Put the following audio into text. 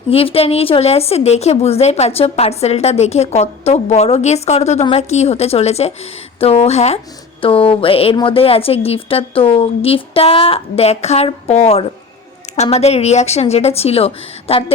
গিফটটা নিয়ে চলে আসছে। দেখে বুঝতেই পারছো পার্সেলটা দেখে কত বড়, গেস করো তো তোমরা কি হতে চলেছে। তো হ্যাঁ, তো এর মধ্যেই আছে গিফটটা। তো গিফটটা দেখার পর আমাদের রিয়াকশান যেটা ছিল তার।